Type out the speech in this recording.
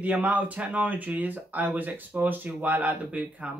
The amount of technologies I was exposed to while at the bootcamp.